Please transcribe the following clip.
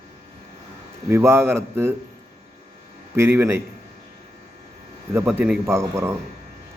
விவாகரத்து, பிரிவினை, இதை பற்றி இன்றைக்கி பார்க்க போகிறோம்.